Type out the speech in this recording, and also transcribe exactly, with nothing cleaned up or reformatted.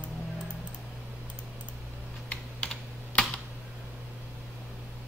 (no speech)